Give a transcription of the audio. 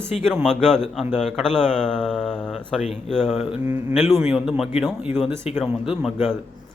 சீக்கிரம் மக்காது. அந்த கடலை சாரி நெல் உமி வந்து மக்கிடும். இது வந்து சீக்கிரம் வந்து மக்காது.